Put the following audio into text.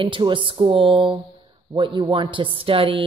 Into a school, what you want to study.